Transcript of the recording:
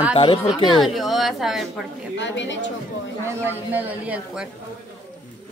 Es porque... Me dolió a saber por qué. Me dolía el cuerpo.